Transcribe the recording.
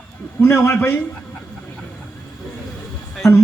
કુને હોય ભાઈ? અને.